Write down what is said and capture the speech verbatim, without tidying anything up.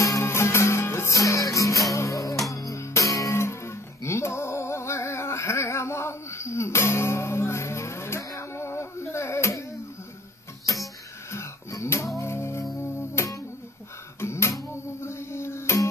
It takes more, more than a hammer, more than a hammer nails, more, more than a